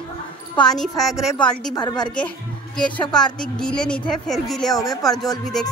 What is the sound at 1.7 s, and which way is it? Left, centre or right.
Speech, centre.